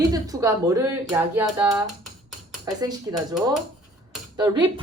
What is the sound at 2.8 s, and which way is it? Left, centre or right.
A woman's voice, centre.